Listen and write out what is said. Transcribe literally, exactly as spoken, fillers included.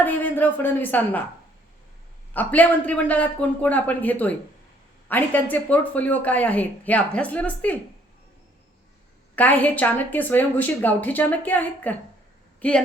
देवेंद्र फडणवीसांना आपल्या मंत्रिमंडळात कोण कोण आपण घेतोय आणि त्यांचे पोर्टफोलिओ काय आहेत हे अभ्यासले नसतील काय? हे चाणक्य स्वयंघोषित गावठी चाणक्य आहेत का की?